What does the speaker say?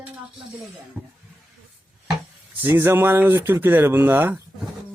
Aklına bile gelmiyor. Sizin zamanınızın türküleri bunlar.